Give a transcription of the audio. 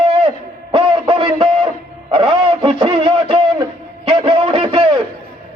গৌর গোবিন্দর রাজ সিংহাসন কেঁপে উঠেছে।